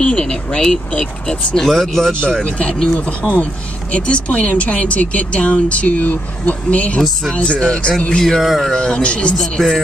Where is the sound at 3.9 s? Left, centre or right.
Left.